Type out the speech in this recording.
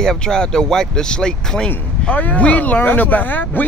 Have tried to wipe the slate clean. Oh yeah. We learn about.